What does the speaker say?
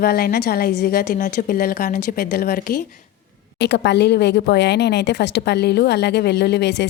వాళ్ళైనా చాలా ఈజీగా తినొచ్చు, పిల్లల కానుంచి పెద్దల వరకు. ఇక పల్లీలు వేగిపోయాయి. నేనైతే ఫస్ట్ పల్లీలు అలాగే వెల్లుల్లి వేసేసి.